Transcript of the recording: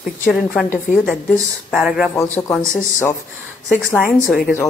Picture in front of you that this paragraph also consists of 6 lines, so it is